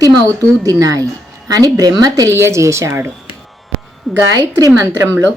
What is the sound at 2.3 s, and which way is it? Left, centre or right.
Speech, right.